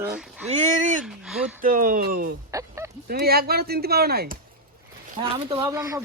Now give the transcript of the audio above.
Very good তো, তুমি একবারও চিনতে পারো নাই। হ্যাঁ, আমি তো ভাবলাম সব।